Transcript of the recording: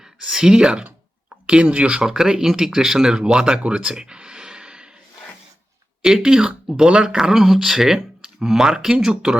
সিরিয়ার কেন্দ্রীয় সরকারের ইন্টিগ্রেশনের ওয়াদা করেছে। এটি বলার কারণ হচ্ছে মার্কিন যুক্তরাষ্ট্র।